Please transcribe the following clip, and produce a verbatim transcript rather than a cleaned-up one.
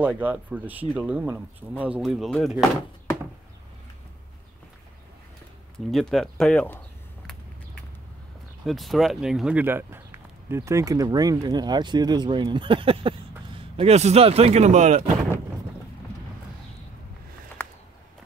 I got for the sheet aluminum, so I might as well leave the lid here and get that pail. It's threatening. Look at that. You're thinking of rain. Actually, it is raining. I guess it's not thinking about it.